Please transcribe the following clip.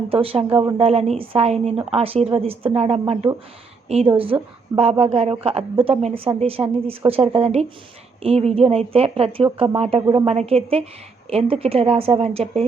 సంతోషంగా ఉండాలని సాయి నిన్ను ఆశీర్వదిస్తున్నాడమ్మంటూ ఈరోజు బాబా గారు ఒక అద్భుతమైన సందేశాన్ని తీసుకొచ్చారు కదండి. ఈ వీడియోనైతే ప్రతి ఒక్క మాట కూడా మనకైతే ఎందుకు ఇట్లా రాసావని చెప్పి.